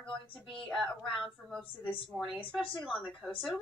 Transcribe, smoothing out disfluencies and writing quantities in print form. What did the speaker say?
Going to be around for most of this morning, especially along the coast. So